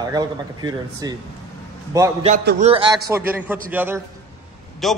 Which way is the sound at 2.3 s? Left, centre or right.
Right.